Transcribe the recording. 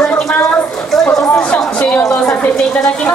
だきます。フォトセッション終了とさせていただきます。